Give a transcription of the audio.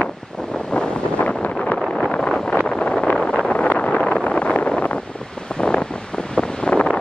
(no speech)